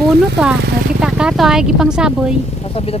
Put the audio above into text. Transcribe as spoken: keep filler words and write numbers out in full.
Puno to ah. O, kita ka to ay gipang saboy. Sasabi.